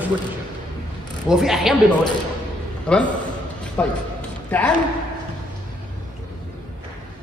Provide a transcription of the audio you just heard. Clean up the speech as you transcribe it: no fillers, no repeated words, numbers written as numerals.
وحش يعني. هو في أحيان بيبقى وحش. تمام؟ طيب تعالوا.